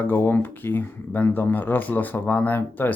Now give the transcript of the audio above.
Gołąbki będą rozlosowane. To jest